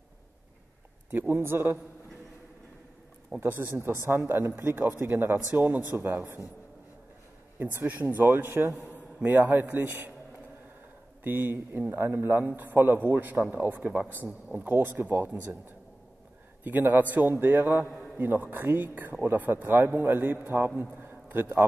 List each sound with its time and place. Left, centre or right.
1.1 s speech: right
3.3 s a man's voice: right
3.7 s a man's voice: right
7.5 s a man's voice: right
11.2 s a man's voice: right
17.8 s a man's voice: centre
18.1 s a man's voice: right